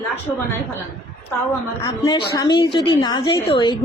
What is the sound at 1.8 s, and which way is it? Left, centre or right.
Speech, centre.